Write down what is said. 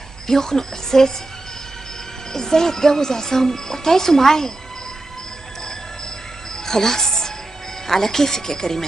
بيخنق إحساسي. إزاي اتجوز عصام واتعيسه معايا؟ خلاص، على كيفك يا كريمة.